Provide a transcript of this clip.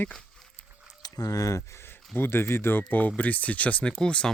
Буде відео по обрізці часнику. Сам.